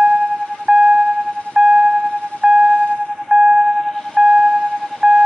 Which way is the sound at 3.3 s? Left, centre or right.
Centre.